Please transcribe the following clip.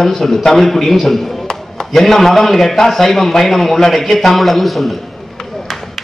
சொல்லு, தமிழ் குடின்னு சொல்லு. என்ன மதம்னு கேட்டா சைவம் வைணவம் உள்ளடக்கி தமிழன்னு சொல்லு.